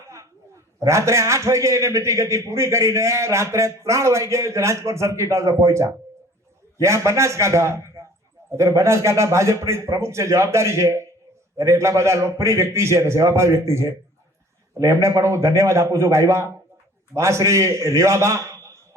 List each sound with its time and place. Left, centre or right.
0.1 s a man's voice: right